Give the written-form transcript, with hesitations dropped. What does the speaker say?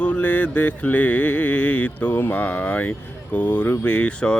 দেখলে তোমায় করবে।